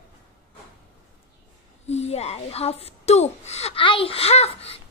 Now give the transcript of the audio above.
Yeah, I have to. I have.